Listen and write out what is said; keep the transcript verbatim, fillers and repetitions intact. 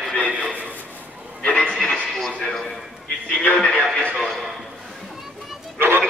Vedo. Ed essi risposero: il Signore ne ha bisogno. Lo